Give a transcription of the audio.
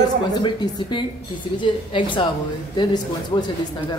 Responsible TCPचे acts आहा पळय, ते रिस्पॉन्सिबल अशें दिसता.